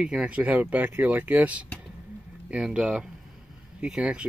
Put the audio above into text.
You can actually have it back here like this, and you can actually